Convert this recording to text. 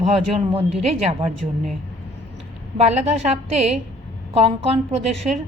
ভজন মন্দিরে যাবার জন্যে। বালাদাস আপ্তে কঙ্কন প্রদেশের।